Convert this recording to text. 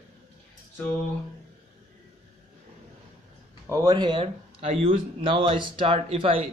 So over here I use, now I start, if I